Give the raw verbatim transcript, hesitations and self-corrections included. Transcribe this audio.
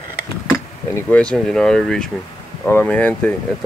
Any questions, you know how to reach me. Hola, mi gente.